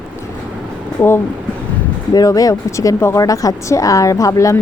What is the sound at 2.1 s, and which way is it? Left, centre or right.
A woman's voice, left.